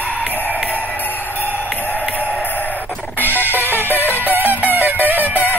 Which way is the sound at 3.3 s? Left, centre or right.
Right.